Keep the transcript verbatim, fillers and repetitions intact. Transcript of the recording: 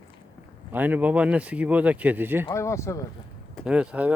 Aynı babaannesi gibi o da kedici. Hayvan sever. Evet, hayvan.